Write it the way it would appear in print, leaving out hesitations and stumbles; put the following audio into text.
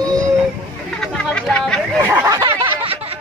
Mga vlogger.